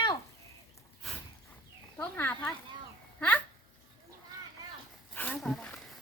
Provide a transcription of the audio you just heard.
ว โทรหาพัด ฮะ ยังก่อน.